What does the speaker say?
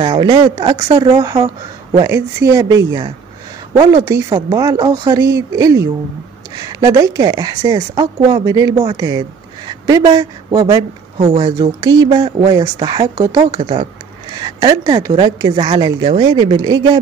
التفاعلات أكثر راحة وانسيابية ولطيفا مع الآخرين اليوم. لديك إحساس أقوى من المعتاد بما ومن هو ذو قيمة ويستحق طاقتك. أنت تركز على الجوانب الإيجابية.